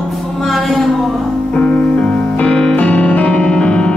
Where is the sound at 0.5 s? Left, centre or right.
Centre.